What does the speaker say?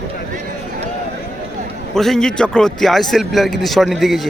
Prosenjit Chakraborty ISL player কিন্তু shot নিতে গেছে।